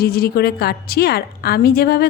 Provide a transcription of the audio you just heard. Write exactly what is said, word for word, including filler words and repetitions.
ঝিরিঝিরি করে কাটছি। আর আমি যেভাবে